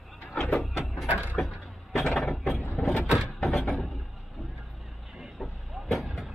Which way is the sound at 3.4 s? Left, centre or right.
Centre.